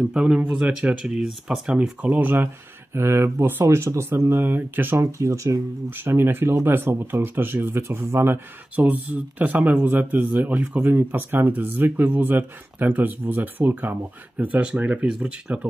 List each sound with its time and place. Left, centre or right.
0.1 s speech: centre
1.8 s speech: right
4.5 s speech: right
5.2 s speech: right
5.9 s speech: right
8.7 s speech: right